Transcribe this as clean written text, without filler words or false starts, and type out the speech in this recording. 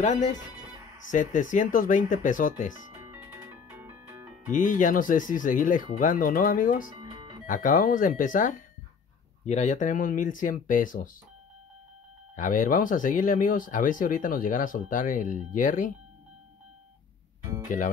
Grandes, 720 pesotes. Y ya no sé si seguirle jugando o no, amigos. Acabamos de empezar. Y ahora ya tenemos 1100 pesos. A ver, vamos a seguirle, amigos. A ver si ahorita nos llegara a soltar el Jerry. Que la